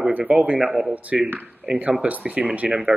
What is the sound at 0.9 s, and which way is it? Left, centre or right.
Speech, right.